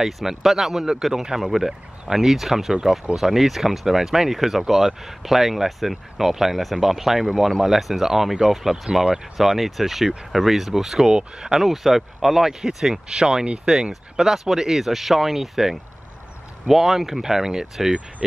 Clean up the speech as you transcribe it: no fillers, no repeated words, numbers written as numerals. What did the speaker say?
Basement. But that wouldn't look good on camera, would it? I need to come to a golf course, I need to come to the range, mainly because I've got a playing lesson, not a playing lesson, but I'm playing with one of my lessons at Army Golf Club tomorrow, so I need to shoot a reasonable score. And also, I like hitting shiny things, but that's what it is, a shiny thing. What I'm comparing it to